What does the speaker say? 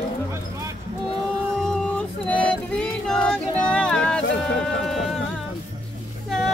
Usred vinograda.